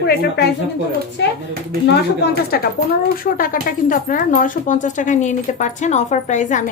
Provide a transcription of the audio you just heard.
এটার প্রাইসও কিন্তু হচ্ছে 950 টাকা। 1500 টাকাটা কিন্তু আপনারা 950 টাকায় নিয়ে নিতে পারছেন অফার প্রাইসে। আমি